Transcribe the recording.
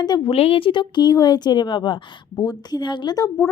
ভুলে গেছি তো কী হয়েছে রে বাবা, বুদ্ধি থাকলে তো বুড়ো।